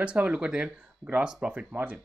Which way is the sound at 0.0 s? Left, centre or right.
Centre.